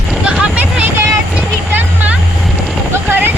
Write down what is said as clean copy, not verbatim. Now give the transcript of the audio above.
તો અમે થઈ ગયા છે રિટર્નમાં, તો ઘરે.